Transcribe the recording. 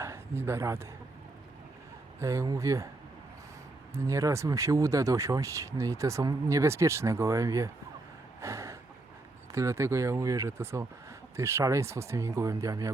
Nie da rady. Tak jak mówię, nieraz mi się uda dosiąść, no i to są niebezpieczne gołębie. Dlatego ja mówię, że to jest szaleństwo z tymi gołębiami.